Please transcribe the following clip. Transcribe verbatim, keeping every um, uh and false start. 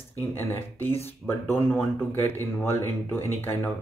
In N F Ts but don't want to get involved into any kind of